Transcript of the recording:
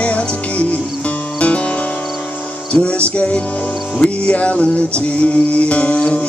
To keep to escape reality.